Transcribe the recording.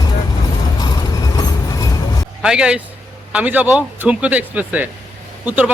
Hi guys, আমি যাব ধূমকেতু এক্সপ্রেসে। উত্তর।